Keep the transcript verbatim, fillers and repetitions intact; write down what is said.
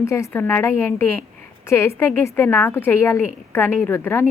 చేస్తున్నాడా ఏంటి? చేస్తే గిస్తే నాకు చెయ్యాలి, కానీ రుద్రాని.